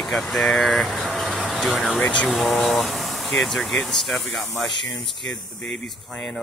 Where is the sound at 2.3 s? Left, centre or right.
Centre.